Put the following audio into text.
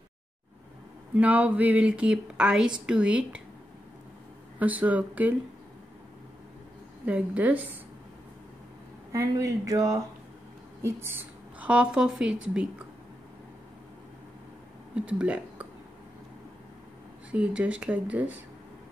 Now we will keep eyes to it, a circle like this, and we'll draw its half of its beak with black. See, just like this.